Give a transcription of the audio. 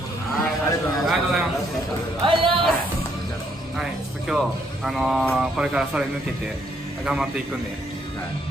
ありがとうございます。はい、ちょっと今日、これからそれ向けて頑張っていくんで。